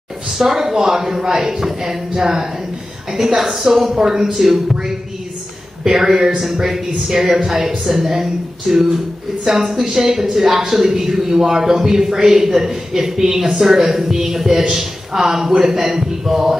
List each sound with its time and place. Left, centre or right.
0.4 s a man's voice: centre
3.9 s speech: right
4.3 s a man's voice: centre
5.9 s a man's voice: centre